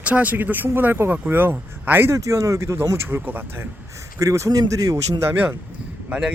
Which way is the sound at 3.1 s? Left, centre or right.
Right.